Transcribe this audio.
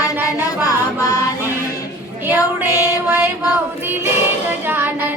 गजानन बाबाने, एवढे वैभव दिले गजानन.